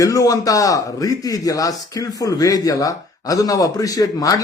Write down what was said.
ಗೆಲ್ಲುವಂತ ರೀತಿ ಇದೆಯಲ್ಲ, skilful way ಇದೆಯಲ್ಲ, ಅದು ನಾವು ಅಪ್ರಿಶಿಯೇಟ್.